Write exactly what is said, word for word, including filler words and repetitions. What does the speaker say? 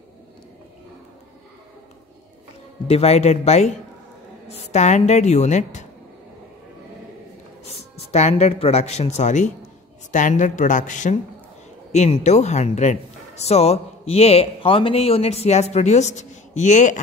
Divided by standard unit, standard production, sorry, standard production into hundred. So A, how many units he has produced? A.